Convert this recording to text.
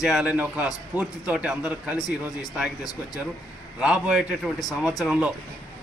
చేయాలని ఒక స్ఫూర్తితోటి అందరూ కలిసి ఈరోజు ఈ స్థాయికి తీసుకొచ్చారు. రాబోయేటటువంటి సంవత్సరంలో